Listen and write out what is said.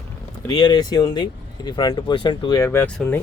Rear AC ఉంది. ఇది front position, two air bags ఉన్నాయి.